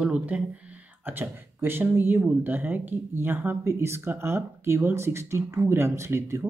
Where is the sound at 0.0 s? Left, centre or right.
Centre.